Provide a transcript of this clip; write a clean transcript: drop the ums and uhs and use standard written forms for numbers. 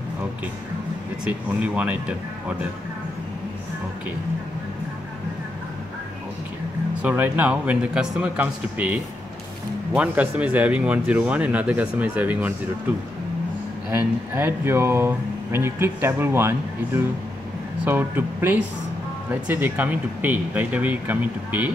Okay, that's it, only one item order. Okay. So right now when the customer comes to pay, one customer is having 101, another customer is having 102. And at your, when you click table 1, it will, so to place, let's say they're coming to pay, right away coming to pay.